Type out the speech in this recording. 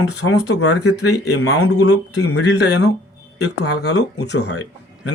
সমস্ত গ্রহের ক্ষেত্রেই এই মাউন্টগুলো ঠিক মিডিলটা যেন একটু হালকা হলেও উঁচু হয়।